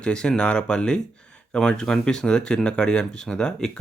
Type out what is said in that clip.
వచ్చేసి నారపల్లి. మనకి కనిపిస్తుంది కదా, చిన్న కడి కనిపిస్తుంది కదా.